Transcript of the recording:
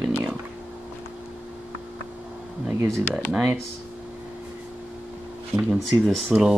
You. That gives you that nice, you can see this little